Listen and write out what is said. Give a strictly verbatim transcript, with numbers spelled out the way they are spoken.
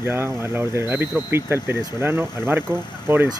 Ya va a dar la orden del árbitro, pita el venezolano al marco por encima.